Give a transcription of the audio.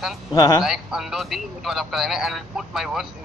हाँ। Like ando di mutual and will put my words.